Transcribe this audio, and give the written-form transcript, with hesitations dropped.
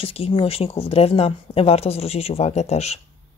Wszystkich miłośników drewna warto zwrócić uwagę też.